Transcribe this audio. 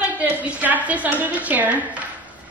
Like this, you strap this under the chair.